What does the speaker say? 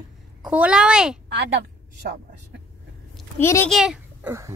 खोला हुआ है। आदम। शाबाश। ये देखिए।